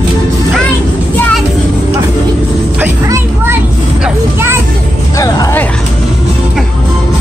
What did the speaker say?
I'm Daddy. I'm Daddy.